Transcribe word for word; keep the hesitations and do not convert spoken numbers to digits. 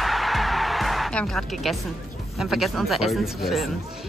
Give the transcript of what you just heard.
Wir haben gerade gegessen. Wir haben vergessen, unser Essen zu filmen.